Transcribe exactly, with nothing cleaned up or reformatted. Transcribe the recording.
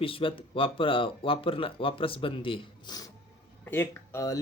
पिशव्यात वापर वापर वापरास बंदी. एक.